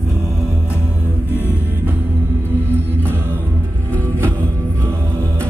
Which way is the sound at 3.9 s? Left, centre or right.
Right.